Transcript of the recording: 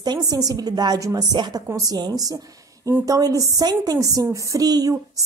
Têm sensibilidade, uma certa consciência, então eles sentem sim frio,